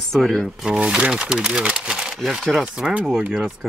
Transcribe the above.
Историю про брянскую девочку. Я вчера в своем блоге рассказал.